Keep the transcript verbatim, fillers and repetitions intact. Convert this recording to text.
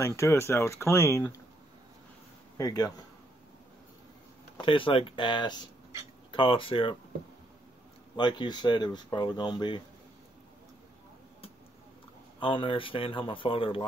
Thing to us that was clean. Here you go. Tastes like ass. Cough syrup. Like you said it was probably gonna be. I don't understand how my father